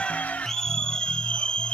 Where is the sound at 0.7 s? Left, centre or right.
Left.